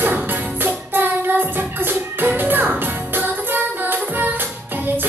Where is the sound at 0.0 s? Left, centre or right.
Right.